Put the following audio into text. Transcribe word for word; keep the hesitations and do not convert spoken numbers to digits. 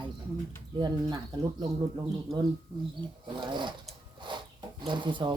เดือนหน้าก็ลดลงลดลงลดลง บ่หลายดอก เดือนที่สอง